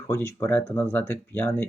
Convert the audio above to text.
ходять вперед та назад, як п'яний.